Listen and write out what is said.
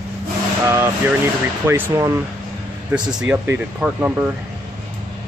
If you ever need to replace one, this is the updated part number.